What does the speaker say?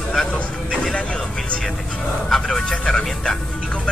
Datos desde el año 2007. Aprovecha esta herramienta y